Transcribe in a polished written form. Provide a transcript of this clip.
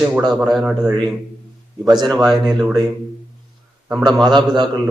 കൂടാതെ പറയാനായിട്ട് കഴിയും, ഈ വചന വായനയിലൂടെയും നമ്മുടെ മാതാപിതാക്കളിലൂടെയും.